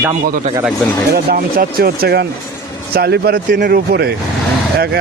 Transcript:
দাম কত টাকা রাখবেন ভাই? এটা দাম চাচ্ছে হচ্ছে গান চালি পারে 3-এর উপরে।